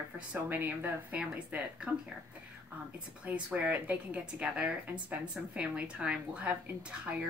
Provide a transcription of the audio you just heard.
For so many of the families that come here. It's a place where they can get together and spend some family time. We'll have entire